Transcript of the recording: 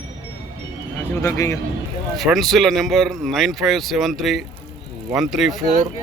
Friends, ఇలా number 9573134.